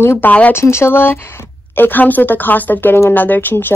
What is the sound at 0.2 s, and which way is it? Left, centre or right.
Speech, left.